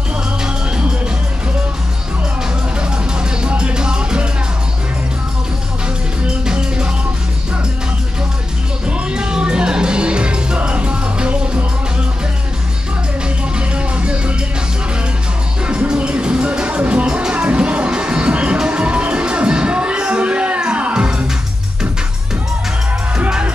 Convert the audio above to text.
まだまだ増えていこう。